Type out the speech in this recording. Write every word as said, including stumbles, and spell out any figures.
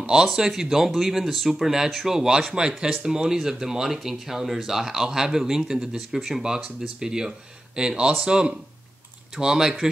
Also, if you don't believe in the supernatural, watch my testimonies of demonic encounters. I'll have it linked in the description box of this video. And also, to all my Christian